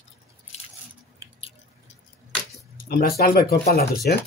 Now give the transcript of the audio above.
আমরা চাল বাইক পাল্লা ধরছি। হ্যাঁ।